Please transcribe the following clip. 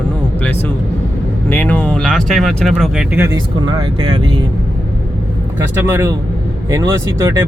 Plus నేను last time వచ్చినప్పుడు ఒక ఎర్టిగా తీసుకున్నా, అయితే అది కస్టమరు ఎన్ఓసి తోటే.